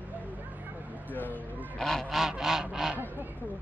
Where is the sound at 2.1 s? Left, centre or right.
Centre.